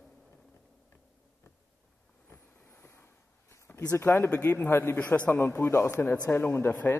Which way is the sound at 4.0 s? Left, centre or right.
Left.